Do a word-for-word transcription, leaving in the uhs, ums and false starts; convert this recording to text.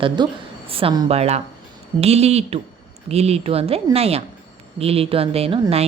ಸಂಬಳ. ಗಿಲೀಟು, ಗಿಲೀಟು ಅಂದರೆ ನಯ. ಗಿಲೀಟು ಅಂದರೆ ಏನು? ನಯ.